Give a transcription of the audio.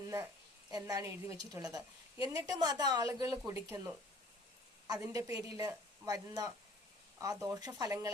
എന്നാണ് എഴുതി വെച്ചിട്ടുള്ളത്. എന്നിട്ടും അത് ആളുകൾ കുടിക്കുന്നു. അതിന്റെ പേരിൽ വരുന്ന ആ ദോഷഫലങ്ങൾ.